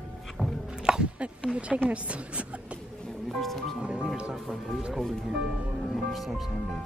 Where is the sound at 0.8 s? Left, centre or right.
Centre.